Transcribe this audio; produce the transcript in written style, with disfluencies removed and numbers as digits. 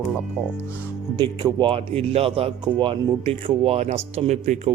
ഉള്ളപ്പോൾ ഒടിക്കുവാൻ, ഇല്ലാതാക്കുവാൻ, മുടിക്കുവാൻ, അസ്തമിപ്പിക്കുവാൻ.